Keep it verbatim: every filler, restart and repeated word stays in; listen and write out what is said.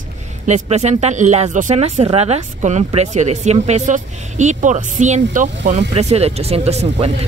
Les presentan las docenas cerradas con un precio de cien pesos y por ciento con un precio de ochocientos cincuenta.